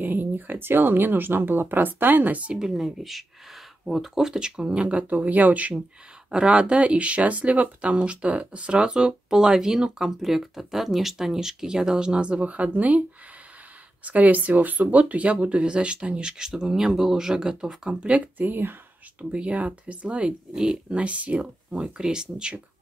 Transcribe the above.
Я и не хотела. Мне нужна была простая носибельная вещь. Вот, кофточка у меня готова. Я очень рада и счастлива, потому что сразу половину комплекта, да, мне штанишки я должна за выходные. Скорее всего, в субботу я буду вязать штанишки, чтобы у меня был уже готов комплект и чтобы я отвезла и носил мой крестничек.